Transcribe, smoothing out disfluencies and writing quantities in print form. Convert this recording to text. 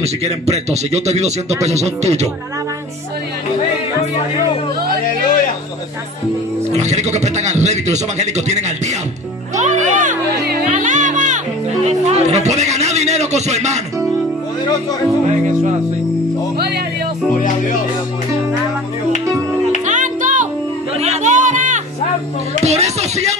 Si quieren presto, si yo te di 200 pesos son tuyos. Evangélicos que prestan al rédito, esos evangélicos tienen al diablo. Que no puede ganar dinero con su hermano. Gloria a Dios. Gloria a Dios. Santo. Adora. Por eso siempre.